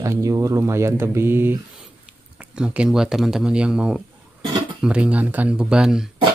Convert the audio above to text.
Cianjur lumayan tebih. Mungkin buat teman-teman yang mau meringankan beban.